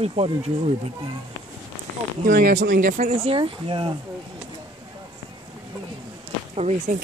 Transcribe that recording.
Always bought her jewelry, but You want to go something different this year? Yeah. What were you thinking?